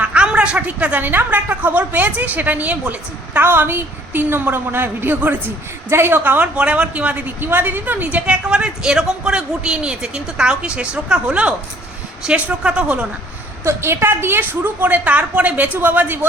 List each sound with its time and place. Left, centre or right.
0.0 s a woman's voice: centre
5.9 s a woman's voice: right
6.6 s a woman's voice: centre
13.7 s a woman's voice: right